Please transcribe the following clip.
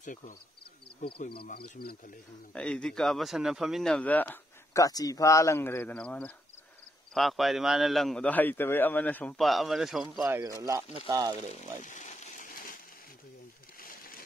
ꯑꯩꯈꯣꯏ ꯃꯃꯥꯡꯗ ꯁꯨꯝ ꯂꯪꯈꯠꯂꯛꯏ, ꯁꯨꯝ ꯂꯪꯈꯠꯂꯛꯏ꯫ ꯑꯩꯗꯤ ꯕꯁꯟꯅ ꯐꯝꯃꯤꯟꯅꯕꯗ ꯀꯥꯆꯤ ꯐꯥ ꯂꯪꯈ꯭ꯔꯦꯗꯅ ꯃꯥꯅ꯫ ꯐꯥ ꯈ꯭ꯋꯥꯏꯗꯤ ꯃꯥꯅ ꯂꯪꯕꯗꯣ ꯍꯩꯇꯕꯩ ꯑꯃꯅ ꯁꯨꯝ ꯄꯥꯏ, ꯑꯃꯅ ꯁꯨꯝ ꯄꯥꯏꯈ꯭ꯔꯦ, ꯂꯥꯞꯅ ꯇꯥꯈ꯭ꯔꯦꯕ ꯃꯥꯏꯗꯣ꯫